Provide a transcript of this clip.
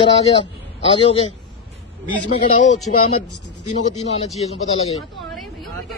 आ गया, आगे हो गए, बीच में खड़ा हो, छुपा मत, तीनों को तीनों आना चाहिए, इसमें पता लगे। तो आ रहे हैं भैया।